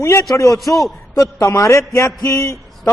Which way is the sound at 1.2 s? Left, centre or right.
Left.